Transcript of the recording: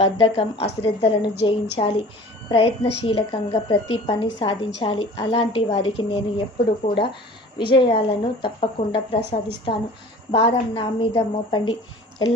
బద్ధకం, అశ్రద్ధలను జయించాలి. ప్రయత్నశీలకంగా ప్రతి పని సాధించాలి. అలాంటి వారికి నేను ఎప్పుడు కూడా విజయాలను తప్పకుండా ప్రసాదిస్తాను. భారం నా మీద మోపండి.